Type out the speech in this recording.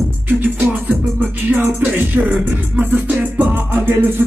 24/7 向き合うプレッシャー。またステップ上げる。